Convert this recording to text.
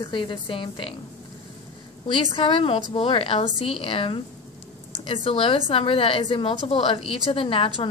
Basically the same thing. Least common multiple, or LCM, is the lowest number that is a multiple of each of the natural